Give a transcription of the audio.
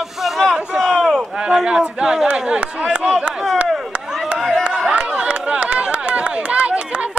Ferrato! Dai ragazzi, dai, dai, dai, su, su, dai. Dai, dai, dai, che ce la